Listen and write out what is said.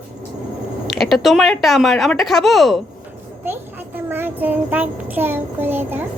একটা তোমার একটা আমার। আমারটা খাবো? একটা মাছ করে দাও।